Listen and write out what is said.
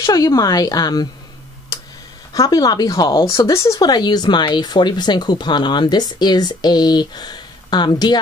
Show you my Hobby Lobby haul. So this is what I used my 40% coupon on. This is a DIY.